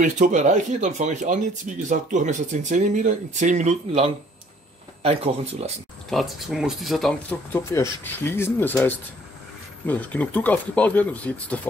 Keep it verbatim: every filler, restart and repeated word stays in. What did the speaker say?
Wenn ich Top erreiche, dann fange ich an jetzt, wie gesagt, Durchmesser zehn Zentimeter, in zehn Minuten lang einkochen zu lassen. Dazu muss dieser Dampfdrucktopf erst schließen, das heißt, muss genug Druck aufgebaut werden, was jetzt der Fall.